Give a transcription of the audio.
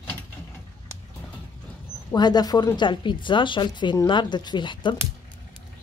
وهذا فرن تاع البيتزا، شعلت فيه النار، درت فيه الحطب.